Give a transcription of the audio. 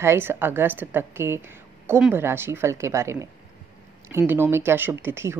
28 अगस्त तक के कुंभ राशि फल के बारे में। इन दिनों में क्या शुभ तिथि।